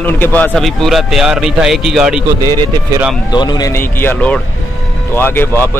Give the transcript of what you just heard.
उनके पास अभी पूरा तैयार नहीं था, एक ही गाड़ी को दे रहे थे, फिर हम दोनों ने नहीं किया लोड, तो आगे वापस।